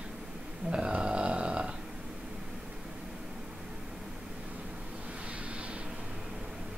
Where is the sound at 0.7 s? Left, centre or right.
Right.